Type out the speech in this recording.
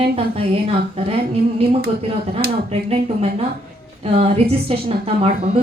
ಅಂತ ಏನಾಗ್ತಾರೆ, ನಿಮಗೆ ಗೊತ್ತಿರೋ ಥರ ನಾವು ಪ್ರೆಗ್ನೆಂಟ್ ವುಮೆನ್ನ ರಿಜಿಸ್ಟ್ರೇಷನ್ ಅಂತ ಮಾಡಿಕೊಂಡು.